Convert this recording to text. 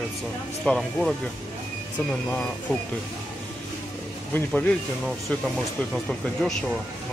В старом городе цены на фрукты. Вы не поверите, но все это может стоить настолько дешево.